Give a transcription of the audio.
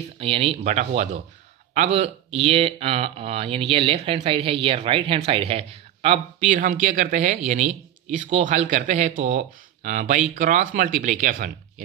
यानी बटा हुआ 2। अब ये यानी ये left hand side है, ये right hand side है। अब फिर हम क्या करते हैं, यानी इसको हल करते हैं तो by cross multiplication.